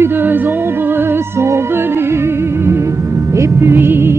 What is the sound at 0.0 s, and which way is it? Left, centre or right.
Music, right.